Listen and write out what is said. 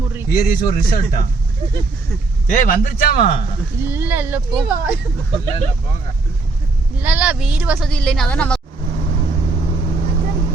Here is your ரிசல்ட்டா? ஏய், வந்துருச்சாமா? இல்ல இல்ல, போ. இல்ல இல்ல, போங்க. இல்ல இல்ல, வீடு வசதி இல்லைன்னா தான் நம்ம.